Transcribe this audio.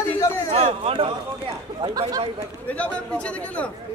भाई भाई भाई भाई पीछे देखिए ना।